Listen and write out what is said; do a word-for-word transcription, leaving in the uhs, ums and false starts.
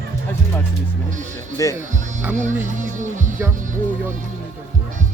하실 말씀 있으면 해주세요. 네. 안곡리 이구 이장 모연입니다.